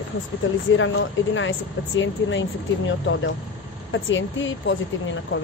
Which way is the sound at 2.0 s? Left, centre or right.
Left.